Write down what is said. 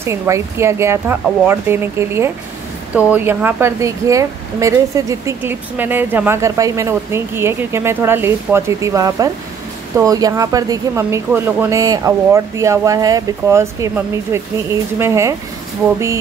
से इनवाइट किया गया था अवार्ड देने के लिए। तो यहाँ पर देखिए, मेरे से जितनी क्लिप्स मैंने जमा कर पाई मैंने उतनी की है, क्योंकि मैं थोड़ा लेट पहुँची थी वहाँ पर। तो यहाँ पर देखिए मम्मी को लोगों ने अवार्ड दिया हुआ है, because कि मम्मी जो इतनी एज में है वो भी।